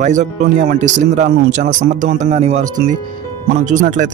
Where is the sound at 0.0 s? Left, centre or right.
Right.